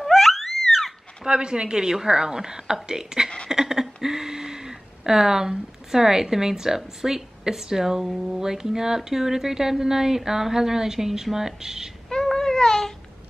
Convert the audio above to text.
Bobby's gonna give you her own update. It's all right, the main stuff. Sleep is still waking up 2 to 3 times a night. Hasn't really changed much.